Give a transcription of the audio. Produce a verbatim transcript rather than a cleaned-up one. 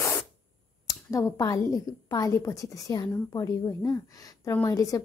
अब पाले पालेपछि त स्याहार्नु पनि पऱ्यो होइन। तर मैले चाहिँ।